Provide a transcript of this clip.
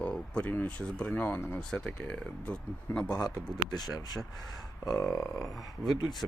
Порівнюючи з броньованими, все-таки набагато буде дешевше. Ведуть себе.